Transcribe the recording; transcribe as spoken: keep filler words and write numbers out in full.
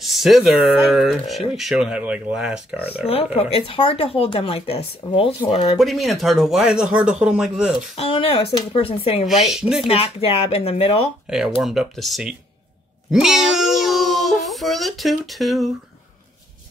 Scyther. She likes showing that like last card there. Slowpoke. It's hard to hold them like this. Voltorb. What do you mean it's hard to? Why is it hard to hold them like this? I don't know. It says the person sitting right Schnickers. Smack dab in the middle. Hey, I warmed up the seat. Mew for the tutu.